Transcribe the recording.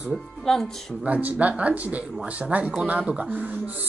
ランチ。ランチでもう明日な行こうなとか。